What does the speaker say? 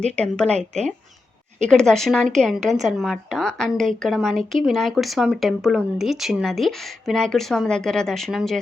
Temple అయితే. ఇక్కడ దర్శనానికి ఎంట్రన్స్ అనమాట. అండ్ ఇక్కడ మనకి వినాయకుడి స్వామి టెంపుల్ ఉంది చిన్నది. వినాయకుడి స్వామి దగ్గర దర్శనం.